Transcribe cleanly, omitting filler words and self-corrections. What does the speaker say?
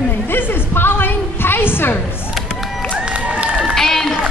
This is Pauline Pacers. And